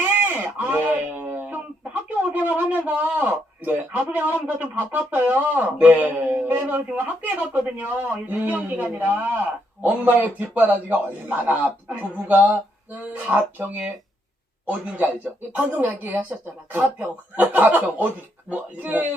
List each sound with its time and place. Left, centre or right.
0.0 s guitar: right
1.9 s a man's voice: right